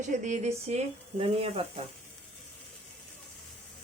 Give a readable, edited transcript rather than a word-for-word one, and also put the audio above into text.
দিয়ে দিচ্ছি ধনিয়া পাতা।